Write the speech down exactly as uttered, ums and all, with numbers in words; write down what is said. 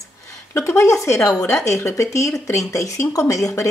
Lo que voy a hacer ahora es repetir treinta y cinco medias varetas.